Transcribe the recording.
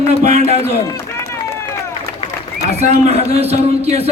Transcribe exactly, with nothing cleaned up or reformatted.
बांड अजून असा महाग सरून केस.